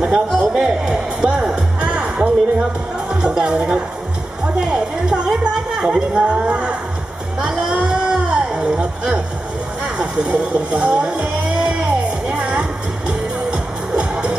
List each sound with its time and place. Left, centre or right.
0.1 s music: centre
2.0 s music: centre
3.1 s speech: centre
4.6 s a sound: centre
5.9 s speech: right
7.3 s a sound: centre
9.9 s speech: centre
11.1 s music: centre